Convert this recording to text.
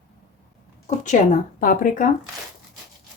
Копчена паприка.